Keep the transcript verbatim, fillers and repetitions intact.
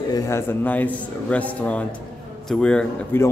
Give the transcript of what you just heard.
It has a nice restaurant to where if we don't